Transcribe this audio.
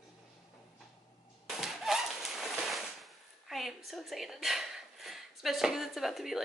I am so excited, especially because it's about to be